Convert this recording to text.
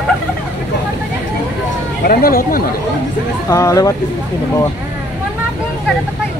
Aranda lewat mana? Lewat ini bawah. Mohon maaf, Bu, nggak dapat payung.